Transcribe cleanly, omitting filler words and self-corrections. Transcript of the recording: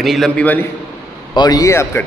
लंबी वाली, और ये आपका।